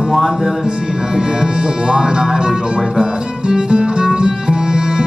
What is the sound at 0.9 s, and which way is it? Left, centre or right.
Speech, right.